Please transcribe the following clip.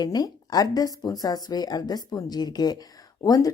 ಎಣ್ಣೆ, ಅರ್ಧ ಸ್ಪೂನ್ ಸಾಸಿವೆ, ಅರ್ಧ ಸ್ಪೂನ್ ಜೀರಿಗೆ, 1.